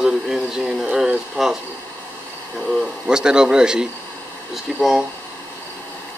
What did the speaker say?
Positive energy in the air as possible. And, What's that over there, Sheik? Just keep on.